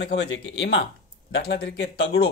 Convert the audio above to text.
ખબર છે કે એમાં દાખલા તરીકે તગડો.